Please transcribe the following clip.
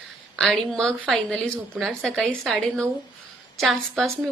आणि मग फायनली झोपणार. सकाळी 9:30च्या आसपास मी.